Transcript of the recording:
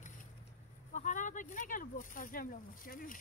Bak arada yine gelip bu otlar Cemile bu. Geliyor.